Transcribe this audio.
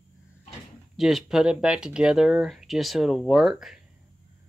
Just put it back together just so it'll work.